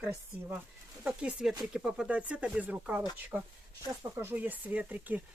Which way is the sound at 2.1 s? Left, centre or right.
Right.